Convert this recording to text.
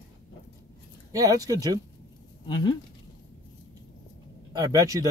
Yeah, that's good too. I bet you that.